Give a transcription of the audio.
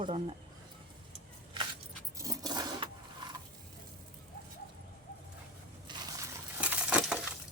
కూడా ఉన్నాయి.